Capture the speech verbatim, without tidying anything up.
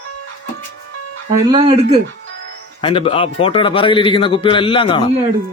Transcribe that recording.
എല്ലാം എടുക്ക്. അതിന്റെ ആ ഫോട്ടോയുടെ പിറകിലിരിക്കുന്ന കുപ്പികളെല്ലാം കാണാം. എല്ലാം എടുക്ക്.